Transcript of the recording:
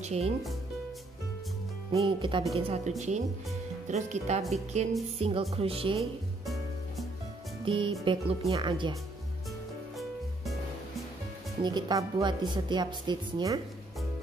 Chain. Ini kita bikin satu chain, terus kita bikin single crochet di back loopnya aja. Ini kita buat di setiap stitchnya.